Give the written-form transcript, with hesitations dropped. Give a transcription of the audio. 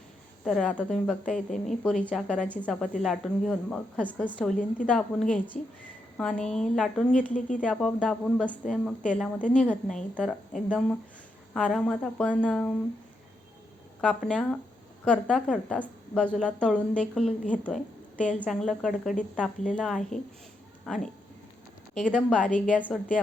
तर आता तुम्ही बघता इथे मी पुरीच्या आकाराची चपाती लाटून घेऊन मग खसखस ठेवली आणि ती दाबून घ्यायची आणि लाटून घेतली की ते आपोआप दाबून बसते, मग तेलामध्ये निघत नाही. तर एकदम आरामात आपण कापण्या करता करताच बाजूला तळून देखील घेतोय. तेल चांगलं कडकडीत तापलेलं आहे आणि एकदम बारीक गॅसवरती.